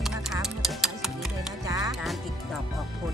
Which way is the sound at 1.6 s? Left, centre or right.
Centre.